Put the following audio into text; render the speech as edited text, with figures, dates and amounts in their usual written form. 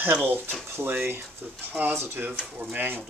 Pedal to play the positive or manual.